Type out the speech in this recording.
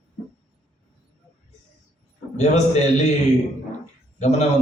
ವ್ಯವಸ್ಥೆಯಲ್ಲಿ ಗಮನವನ್ನು.